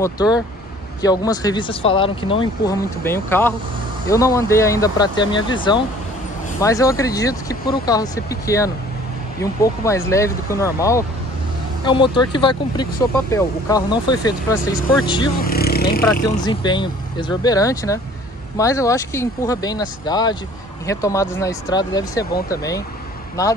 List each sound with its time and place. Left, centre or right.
0.0 s speech: centre
15.5 s vehicle: left
16.0 s speech: centre